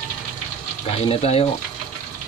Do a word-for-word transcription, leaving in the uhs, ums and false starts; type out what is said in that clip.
Kain na tayo.